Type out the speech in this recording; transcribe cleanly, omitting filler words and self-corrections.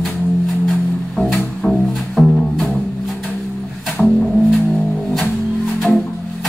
(no speech)